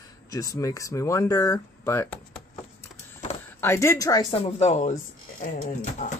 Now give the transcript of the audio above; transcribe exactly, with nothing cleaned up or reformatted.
Just makes me wonder, but I did try some of those, and uh,